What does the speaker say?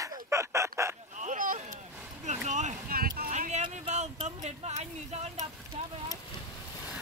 Được rồi. Anh em đi vào tâm hết mà anh thì sao anh đập sao vậy anh?